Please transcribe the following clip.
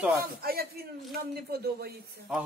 А як він нам не подобається?